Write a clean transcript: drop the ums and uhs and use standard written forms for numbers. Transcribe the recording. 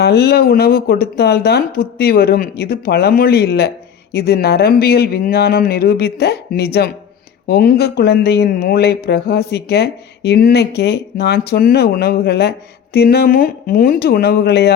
நல்ல உணவு கொடுத்தால்தான் புத்தி வரும். இது பழமொழி இல்லை, இது நரம்பியல் விஞ்ஞானம் நிரூபித்த நிஜம். உங்கள் குழந்தையின் மூளை பிரகாசிக்க இன்னைக்கே நான் சொன்ன உணவுகளை தினமும் 3 உணவுகளையாவது.